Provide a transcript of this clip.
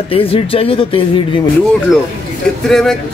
तेज heat चाहिए तो तेज heat भी मिल। लूट लो इतने में।